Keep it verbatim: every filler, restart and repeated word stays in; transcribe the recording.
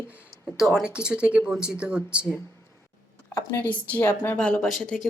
তো অনেক কিছু থেকে বঞ্চিত হচ্ছে। আপনার স্ত্রী আপনার ভালোবাসা থেকে।